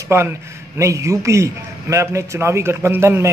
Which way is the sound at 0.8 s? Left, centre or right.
Right.